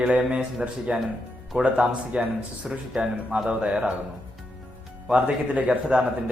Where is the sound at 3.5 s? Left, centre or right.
Right.